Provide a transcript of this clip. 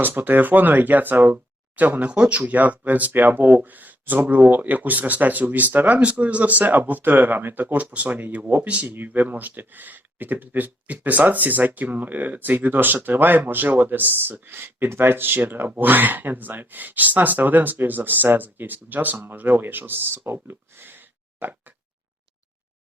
По телефону, я цього не хочу. Я, в принципі, або зроблю якусь трансляцію в Інстаграмі, скоріше за все, або в Телеграмі. Також посилання є в описі, і ви можете піти підписатися, за ким цей відос ще триває, можливо, десь під вечір, або, я не знаю, 16 година, скоріше за все, за київським часом, можливо, я щось зроблю. Так.